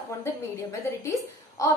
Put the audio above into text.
Upon the medium, whether it is